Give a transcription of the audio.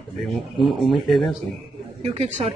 Uma intervenção. E o que o senhor